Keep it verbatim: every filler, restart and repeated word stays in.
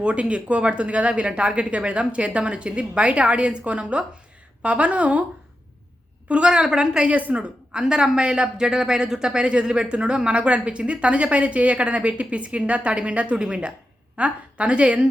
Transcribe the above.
Voting ఎక్కువ పడుతుంది కదా, వీళ్ళని టార్గెట్గా పెడదాం చేద్దామని వచ్చింది. బయట ఆడియన్స్ కోణంలో పవను పులిహోర కలపడానికి ట్రై చేస్తున్నాడు. అందరు అమ్మాయిల జడల పైన జుట్ల పైన చేతులు పెడుతున్నాడు. మనకు కూడా అనిపించింది తనుజ పైన చేయి ఎక్కడైనా పెట్టి పిసికిండా తడిమిండా తుడిమిండా. తనుజ ఎంత.